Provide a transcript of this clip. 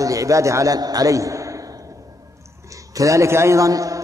لعباده عليه. كذلك أيضا.